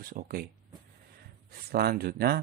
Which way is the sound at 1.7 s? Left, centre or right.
Right.